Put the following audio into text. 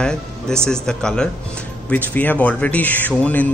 This is the color which we have already shown in